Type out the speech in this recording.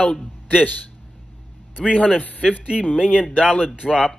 This $350 million drop.